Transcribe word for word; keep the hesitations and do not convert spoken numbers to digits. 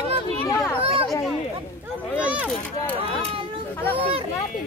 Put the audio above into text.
Tiga. Kalau tiga.